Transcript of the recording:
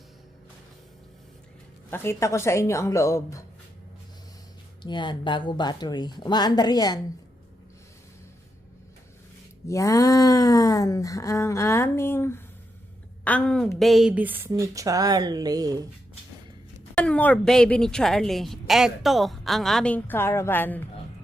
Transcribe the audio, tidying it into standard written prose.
Pakita ko sa inyo ang loob. Yan, bago battery. Umaandar yan. Yan, ang babies ni Charlie. One more baby ni Charlie. Eto, ang aming caravan.